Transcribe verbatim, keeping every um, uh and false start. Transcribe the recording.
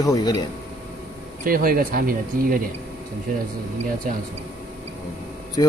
后一个点。最后一个产品的第一个点，准确的是应该这样说。嗯，最后。